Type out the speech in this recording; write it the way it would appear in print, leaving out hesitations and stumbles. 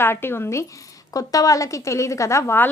Clarity ఉంది. కొత్త వాళ్ళకి తెలియదు కదా, వాళ్ళ.